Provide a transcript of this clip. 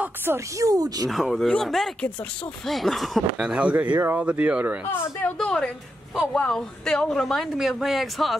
Are huge. No, they're not. You Americans are so fat. No. And Helga, here are all the deodorants. Oh, deodorant. Oh, wow. They all remind me of my ex-husband.